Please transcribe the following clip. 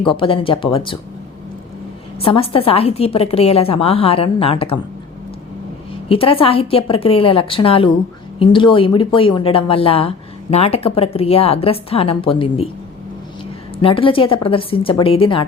గొప్పదని చెప్పవచ్చు. సమస్త సాహితీ ప్రక్రియల సమాహారం నాటకం. ఇతర సాహిత్య ప్రక్రియల లక్షణాలు ఇందులో ఇమిడిపోయి ఉండడం వల్ల నాటక ప్రక్రియ అగ్రస్థానం పొందింది. నటుల చేత ప్రదర్శించబడేది.